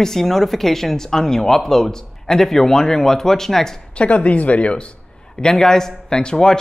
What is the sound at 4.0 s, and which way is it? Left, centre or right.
Speech, left.